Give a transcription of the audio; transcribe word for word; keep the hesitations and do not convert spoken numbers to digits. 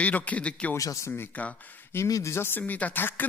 이렇게 늦게 오셨습니까? 이미 늦었습니다. 다 끝.